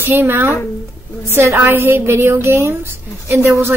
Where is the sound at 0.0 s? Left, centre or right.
Right.